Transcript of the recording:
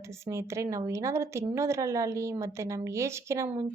ಸ್ನೇಹಿತರೆ, ನಾವು ಏನಾದರೂ ತಿನ್ನೋದ್ರಲ್ಲಾಗಲಿ ಮತ್ತು ನಮ್ಮ ಏಜ್ಗಿಂತ ಮುಂಚೆ.